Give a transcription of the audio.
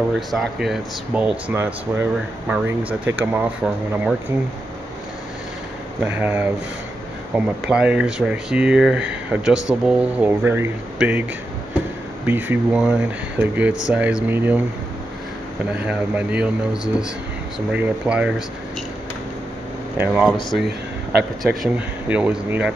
Sockets, bolts, nuts, whatever. My rings, I take them off for when I'm working. I have all my pliers right here, adjustable or very big, beefy one, a good size medium. And I have my needle noses, some regular pliers, and obviously eye protection. You always need eye